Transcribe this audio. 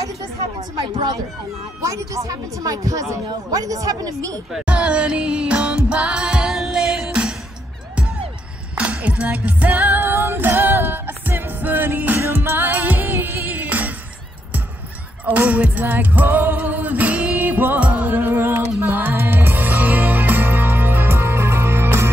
Why did this happen to my brother? Why did this happen to my cousin? Why did this happen to me? Honey on my lips. It's like the sound of a symphony to my ears. Oh, it's like holy water on my skin.